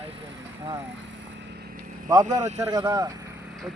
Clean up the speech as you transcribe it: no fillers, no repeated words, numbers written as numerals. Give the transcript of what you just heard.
బాబు గారు వచ్చారు కదా.